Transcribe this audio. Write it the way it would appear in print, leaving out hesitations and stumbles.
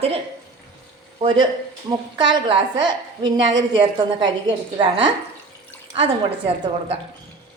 ഒരു 3/4 ഗ്ലാസ് വിനാഗിരി ചേർത്തൊന്ന് കഴുകിയെടുത്തതാണ്, അതും കൂടെ ചേർത്ത് കൊടുക്കാം.